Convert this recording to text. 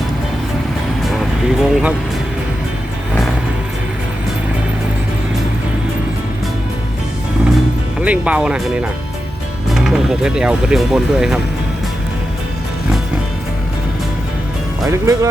ตีวงครับ คันเร่งเบานะคันนี้นะ เครื่อง 6 SL กระเดื่องบนด้วยครับ ไปลึกๆเล